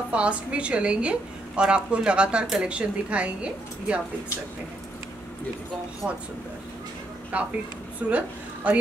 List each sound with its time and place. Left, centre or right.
0.1 s a woman's voice: centre
6.0 s a woman's voice: centre
7.3 s speech: right